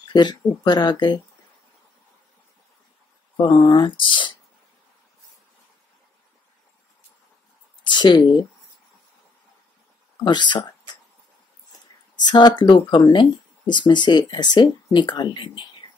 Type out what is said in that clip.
फिर ऊपर आ गए, 5, 6 और 7। 7 लूप हमने इसमें से ऐसे निकाल लेने हैं।